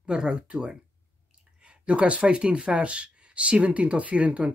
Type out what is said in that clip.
Berou toon. Lukas 15 vers 17 tot 24.